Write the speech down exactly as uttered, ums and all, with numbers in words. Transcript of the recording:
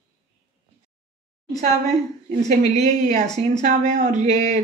साहब हैं, इनसे मिलिए, ये यासीन साहब हैं और ये।